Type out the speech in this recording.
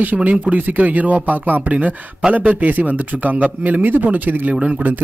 சிவனையும் கூடிய சீக்கிரம் ஹீரோவா பார்க்கலாம் அப்படின்னு பல பேர் பேசி வந்துட்டு இருக்காங்க. மேலும் இது போன்ற செய்திகளை உடனுக்குடன்.